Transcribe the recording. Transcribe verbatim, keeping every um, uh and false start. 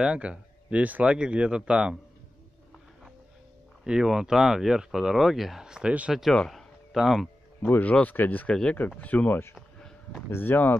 Стоянка. Весь лагерь где-то там. И вон там, вверх по дороге, стоит шатер. Там будет жесткая дискотека всю ночь. Сделано.